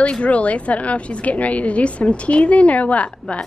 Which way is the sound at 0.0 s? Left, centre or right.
Left.